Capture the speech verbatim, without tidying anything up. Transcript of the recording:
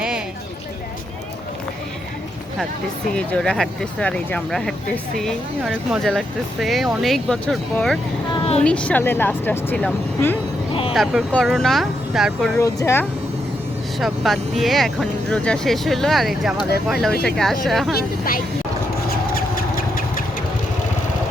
হ্যাঁ, হাঁটতেছি, জোড়া হাঁটতেছে, আর এই যে আমরা হাঁটতেছি, অনেক মজা লাগতেছে। অনেক বছর পর, উনিশ সালে লাস্ট আসছিলাম, হুম, তারপর করোনা, তারপর রোজা, সব বাদ দিয়ে এখন রোজা শেষ হলো, আর এই যে আমাদের পয়লা বৈশাখে আসা।